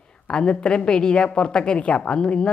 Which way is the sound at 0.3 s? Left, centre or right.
Centre.